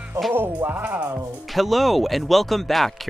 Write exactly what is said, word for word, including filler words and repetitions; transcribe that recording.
Oh, wow. Hello, and welcome back.